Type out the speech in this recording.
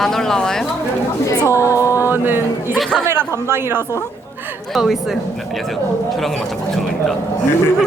안 올라와요? 저는 이제 카메라 담당이라서 하고 있어요. 네, 안녕하세요. 촬영을 맡은 박천호입니다.